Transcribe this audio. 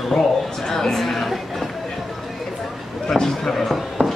Roll. But just kind of a.